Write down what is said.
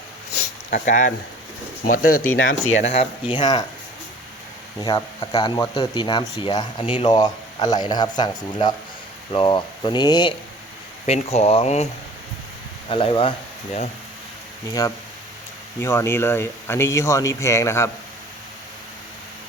อาการ มอเตอร์ตีน้ำเสียนะครับ E5 นี่ครับอาการมอเตอร์ตีน้ำเสีย อันนี้รออะไรนะครับ สั่งศูนย์แล้ว รอตัวนี้ เป็นของ อะไรวะ เดี๋ยว นี่ครับ ยี่ห้อนี้เลย อันนี้ยี่ห้อนี้แพงนะครับ